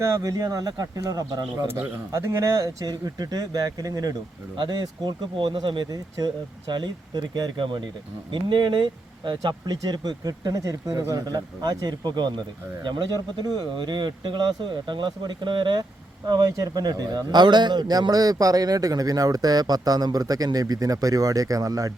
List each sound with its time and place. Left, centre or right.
0.0 s a man's voice: right
2.1 s a man's voice: right
4.7 s speech: right
16.3 s a man's voice: right